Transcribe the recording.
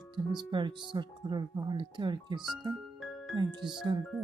Deniz Bergüzar Korel ve Halit Ergenç'ten en güzel ve